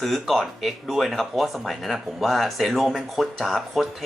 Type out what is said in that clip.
ซื้อก่อน X ด้วยนะครับ เพราะว่าสมัยนั้นนะผมว่า Zero แม่งโคตรจ้าบโคตรเท่